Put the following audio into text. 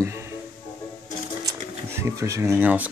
Let's see if there's anything else.